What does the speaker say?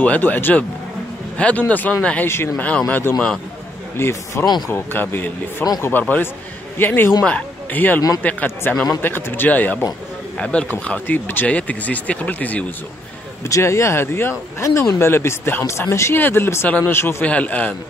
هادو عجب، هادو الناس اللي رانا عايشين معاهم، هادو ما les Franco-Kabyles، les Franco-Barbaristes، يعني هما هي المنطقة زعما منطقة بجاية. Bon عبالكم خاوتي بجاية تكزيستي قبل تيزي وزو. بجاية هذه عندهم الملابس تاعهم، بصح ماشي هاد اللبسه رانا نشوف فيها الآن.